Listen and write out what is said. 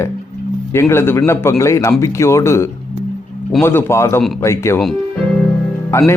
எங்களது விண்ணப்பங்களை நம்பிக்கையோடு உமது பாதம் வைக்கவும். அன்னை.